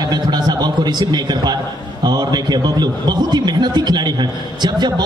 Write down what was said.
में थोड़ा सा बॉल को रिसीव नहीं कर पाए। और देखिए बबलू बहुत ही मेहनती खिलाड़ी हैं, जब जब।